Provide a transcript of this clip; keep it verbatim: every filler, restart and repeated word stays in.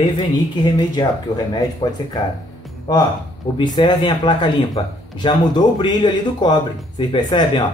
Prevenir que remediar, porque o remédio pode ser caro. Ó, observem a placa limpa. Já mudou o brilho ali do cobre. Vocês percebem, ó?